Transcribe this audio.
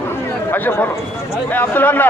আচ্ছা বলো। আব্দুল হান্নান।